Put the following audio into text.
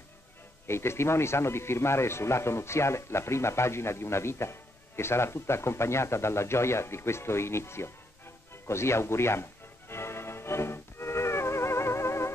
E i testimoni sanno di firmare sul lato nuziale la prima pagina di una vita che sarà tutta accompagnata dalla gioia di questo inizio. Così auguriamo.